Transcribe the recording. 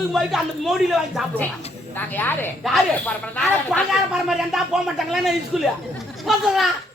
போயிட்டு அந்த மோடியில வாங்கி சாப்பிடுவோம். நாங்க யாரு? யாரு? பரம்பரை. பணக்கார பரம்பரை இருந்தா போக மாட்டாங்களா ஸ்கூலு? போக.